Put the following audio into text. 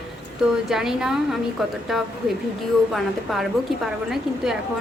তো জানি না আমি কতটা ভিডিও বানাতে পারবো কি পারবো না, কিন্তু এখন।